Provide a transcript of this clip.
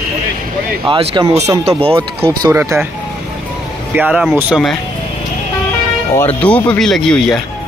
आज का मौसम तो बहुत खूबसूरत है, प्यारा मौसम है और धूप भी लगी हुई है।